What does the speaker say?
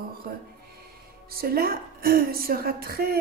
Cela sera très